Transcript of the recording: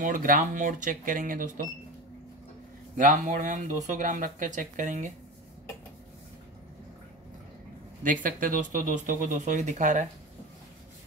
Mode, ग्राम mode check करेंगे दोस्तों। ग्राम mode में हम 200 ग्राम रख के चेक करेंगे। देख सकते हैं दोस्तों, दोस्तों को 200 ही दिखा रहा है।